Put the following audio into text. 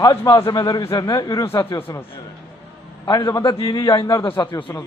Hac malzemeleri üzerine ürün satıyorsunuz. Evet. Aynı zamanda dini yayınlar da satıyorsunuz.